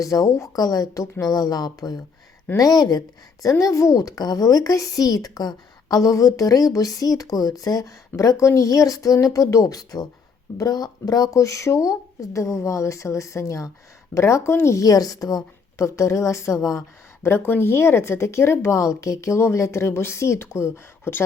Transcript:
Заухкала й тупнула лапою. Невід – це не вудка, а велика сітка, а ловити рибу сіткою – це браконьєрство і неподобство. Брако що? – здивувалося лисеня. Браконьєрство, повторила сова. Браконьєри – це такі рибалки, які ловлять рибу сіткою, хоча